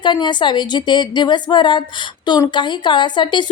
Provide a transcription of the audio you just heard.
ठिकाणी असावे जिथे दिवसभरातून काही काळासाठी.